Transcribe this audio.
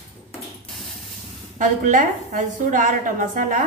அதுக்குள்ளே அது சூடு ஆறட்டும் மசாலா.